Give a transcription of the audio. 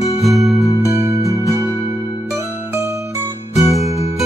(no speech)